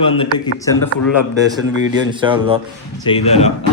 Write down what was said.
വന്നിട്ട് കിച്ചന്റെ full updation video ഇൻഷാ അള്ളാ ചെയ്തു തരാം.